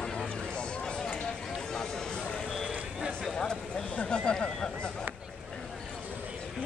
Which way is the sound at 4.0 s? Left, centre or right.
Left.